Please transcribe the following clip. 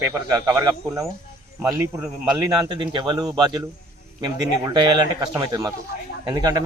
Paper cover కప్పుకున్నాము. మళ్ళీ ఇప్పుడు మళ్ళీ నాంతే దీనికి ఎవరు బాధ్యులు? మేము దీన్ని ఉల్టా చేయాలంటే కష్టమవుతుంది మాకు. ఎందుకంటే.